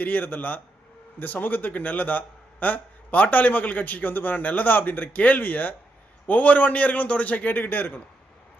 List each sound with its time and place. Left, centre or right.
0.0 s a man's voice: left